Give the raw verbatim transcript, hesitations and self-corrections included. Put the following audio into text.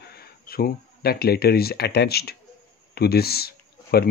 So that letter is attached to this.